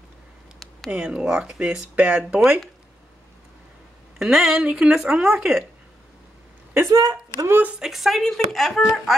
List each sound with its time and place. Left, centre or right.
0.6 s a sound: centre
0.9 s speech: centre
4.2 s speech: centre
6.9 s speech: right
7.8 s speech: centre